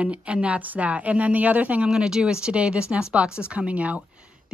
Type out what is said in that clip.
And that's that. And then the other thing I'm going to do is today this nest box is coming out.